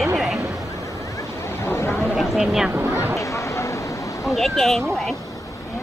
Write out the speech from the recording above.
Mấy bạn. Mấy bạn xem nha. Con ghẻ chè mấy bạn.